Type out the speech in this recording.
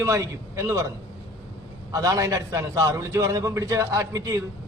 തീരുമാനിക്കും എന്ന് പറഞ്ഞു. അതാണ് അതിന്റെ അടിസ്ഥാനം. സാറ് വിളിച്ചു പറഞ്ഞപ്പം പിടിച്ച് അഡ്മിറ്റ് ചെയ്തു.